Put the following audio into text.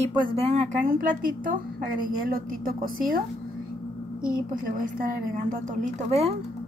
Y pues vean, acá en un platito agregué el elotito cocido y pues le voy a estar agregando atolito. Vean.